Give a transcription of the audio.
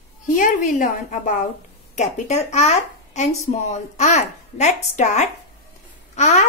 Here we learn about capital R and small r. Let's start. R.